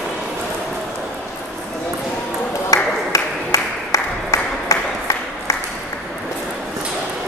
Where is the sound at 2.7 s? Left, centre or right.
Left.